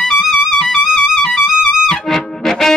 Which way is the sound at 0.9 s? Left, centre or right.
Left.